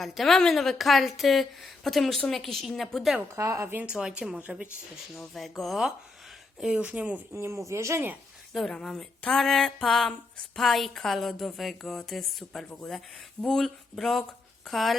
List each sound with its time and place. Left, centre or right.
0.0 s a woman's voice: centre
3.3 s speech: right
3.8 s speech: centre
5.3 s a woman's voice: centre
7.3 s speech: right
8.5 s a woman's voice: centre